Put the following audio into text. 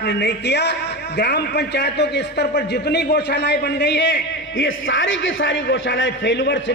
ने नहीं किया। ग्राम पंचायतों के स्तर पर जितनी गौशालाएं बन गई हैं, ये सारी की सारी गौशालाएं फेलुअर से।